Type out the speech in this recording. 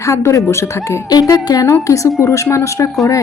হাত ধরে বসে থাকে। এটা কেন কিছু পুরুষ মানুষরা করে?